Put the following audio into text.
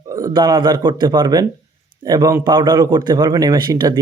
দানাদার করতে পারবেন এবং পাউডারও করতে পারবেন এই মেশিনটা দিয়ে।